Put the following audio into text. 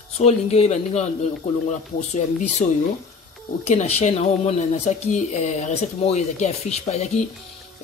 So olingi oyeba ndenge kolongola poso ya mbisi oyo, oke na chaîne yango, omona nasalaki recette moko oyo ezalaki ya fish pie, ezalaki.